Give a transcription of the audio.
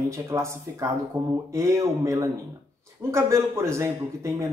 É classificado como eumelanina. Um cabelo, por exemplo, que tem